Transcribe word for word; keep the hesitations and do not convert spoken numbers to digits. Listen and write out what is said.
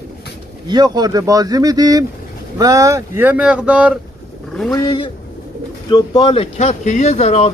یه خورده بازی می‌دیم و یه مقدار روی جبال کت که یه ذره.